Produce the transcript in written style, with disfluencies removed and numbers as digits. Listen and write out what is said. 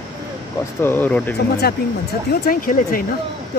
कस्तो हो रोटेपिङ? चमचापिङ भन्छ, त्यो चाहिँ खेले छैन। त्यो।